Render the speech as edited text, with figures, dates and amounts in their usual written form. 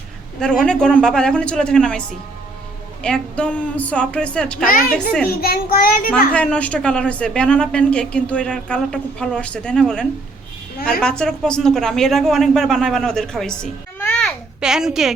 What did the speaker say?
তার অনেক গরম বাবা, এখনই চুলা থেকে নামাইছি। একদম সফট হয়েছে। আর কালার দেখছেন, মাথায় নষ্ট কালার হয়েছে। ব্যানানা প্যানকেক, কিন্তু এটার কালারটা খুব ভালো আসছে, তাই না বলেন? আর বাচ্চারা খুব পছন্দ করে। আমি এর আগে অনেকবার বানায় বানায় ওদের খাওয়াইছি প্যানকেক।